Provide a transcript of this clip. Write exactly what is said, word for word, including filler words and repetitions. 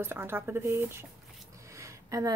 On top of the page. And then